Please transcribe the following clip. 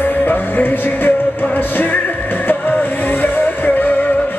把内心的话释放了。